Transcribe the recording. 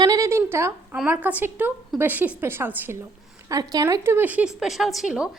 এই দিনটা আমার কাছে একটু বেশি স্পেশাল ছিল। আর কেন একটু বেশি স্পেশাল ছিল?